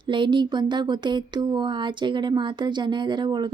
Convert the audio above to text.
ಲೈನಿಗೆ ಬಂದಾಗ ಗೊತ್ತಾಯಿತು, ಆಚೆಗಡೆ ಮಾತ್ರ ಜನ ಇದ್ದಾರೆ, ಒಳಗಡೆ.